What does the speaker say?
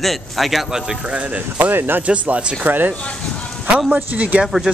I got lots of credit. Oh, yeah, not just lots of credit. How much did you get for just